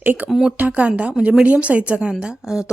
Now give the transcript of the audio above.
एक मोठा कांदा म्हणजे मीडियम साईजचा कांदा तो.